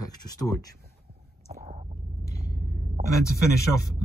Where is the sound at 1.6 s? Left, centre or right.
Right.